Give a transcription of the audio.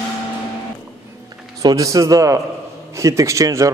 So this is the heat exchanger.